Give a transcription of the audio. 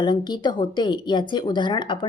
कलंकित होते याचे उदाहरण आपण.